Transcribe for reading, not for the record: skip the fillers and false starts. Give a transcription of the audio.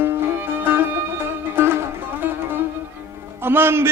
Aman.